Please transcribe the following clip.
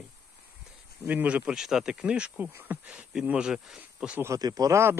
Він може прочитати книжку, він може послухати пораду.